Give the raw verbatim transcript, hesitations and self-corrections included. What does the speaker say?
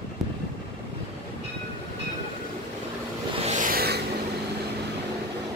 (no speech)